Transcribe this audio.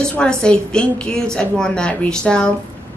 Just want to say thank you to everyone that reached out.